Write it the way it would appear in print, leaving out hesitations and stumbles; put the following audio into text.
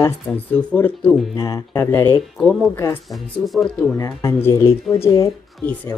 Gastan su fortuna. Hablaré cómo gastan su fortuna Angelique Boyer y